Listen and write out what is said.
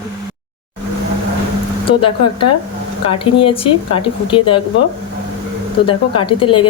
তো দেখো একটা কাঠি নিয়েছি, কাঠি ফুটিয়ে দেখবো। তো দেখো কাঠিতে লেগে।